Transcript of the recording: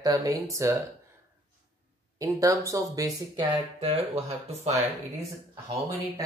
Means in terms of basic character we have to find it is how many times.